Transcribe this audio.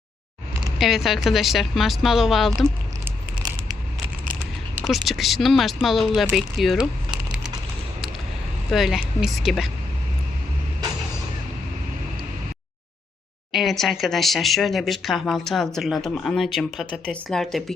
Evet arkadaşlar, marshmallow aldım. Kurs çıkışını marshmallow'la bekliyorum. Böyle mis gibi. Evet arkadaşlar, şöyle bir kahvaltı hazırladım. Anacığım, patatesler de bir